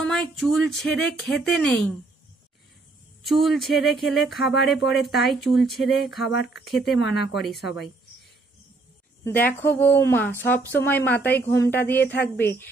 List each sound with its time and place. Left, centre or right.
0.0 s speech: centre
3.3 s speech: centre
7.0 s speech: left
7.3 s speech: centre
9.2 s speech: centre